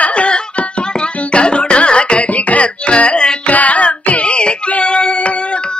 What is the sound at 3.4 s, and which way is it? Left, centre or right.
Music, left.